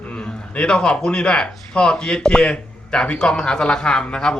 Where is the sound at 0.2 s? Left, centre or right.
Left.